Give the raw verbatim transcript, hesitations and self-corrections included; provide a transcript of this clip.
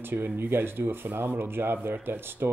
And you guys do a phenomenal job there at that store.